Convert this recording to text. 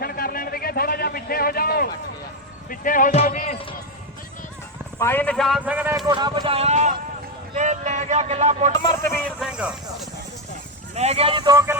کر لین دے، تھوڑا جیہا پچھے ہو جاؤ، پچھے ہو جاؤ جی۔ بھائی نشان سنگھ نے گھوڑا بھجایا تے لے گیا کلا پٹ۔ امرتویر سنگھ لے گیا جی 2 کلے۔